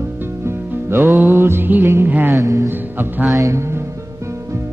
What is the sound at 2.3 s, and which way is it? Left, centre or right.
Music, right.